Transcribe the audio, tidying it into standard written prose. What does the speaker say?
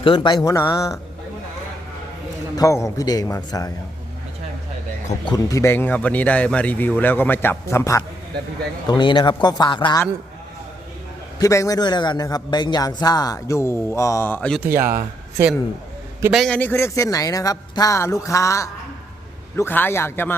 เกินไปหัวหน้า ท่อของพี่เดงบางทรายครับ ไม่ใช่ไม่ใช่แดง ขอบคุณพี่แบงค์ครับ วันนี้ได้มารีวิวแล้วก็มาจับสัมผัส แต่พี่แบงค์ ตรงนี้นะครับ ก็ฝากร้าน พี่แบงค์ไว้ด้วยแล้วกันนะครับ แบงค์ยางซ่าอยู่อยุธยาเส้น พี่แบงค์อันนี้เขาเรียกเส้นไหนนะครับ ถ้าลูกค้าอยากจะมา